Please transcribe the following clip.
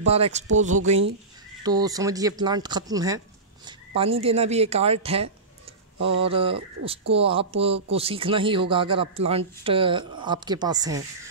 बार expose हो गई तो समझिए प्लांट ख़त्म है। पानी देना भी एक आर्ट है और उसको आपको सीखना ही होगा अगर आप प्लांट आपके पास हैं।